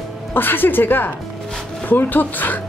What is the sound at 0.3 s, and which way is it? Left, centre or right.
A woman's voice, left.